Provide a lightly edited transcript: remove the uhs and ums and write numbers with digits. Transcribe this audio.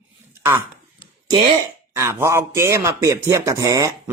อ่ะ เก๊พอเอาเก๊มาเปรียบเทียบกับแท้